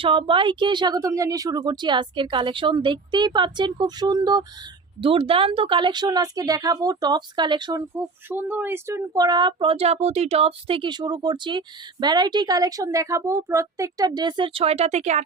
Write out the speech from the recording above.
সবাইকে স্বাগতম জানিয়ে শুরু করছি আজকের কালেকশন। দেখতেই পাচ্ছেন খুব সুন্দর দুর্দান্ত কালেকশন আজকে দেখাবো। টপস কালেকশন, খুব সুন্দর স্টোন করা প্রজাপতি টপস থেকে শুরু করছি। ভ্যারাইটি কালেকশন দেখাবো। প্রত্যেকটা ড্রেসের 6টা থেকে 8।